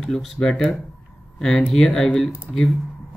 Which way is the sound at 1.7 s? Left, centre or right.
Centre.